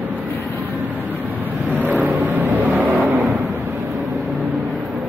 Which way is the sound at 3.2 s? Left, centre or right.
Centre.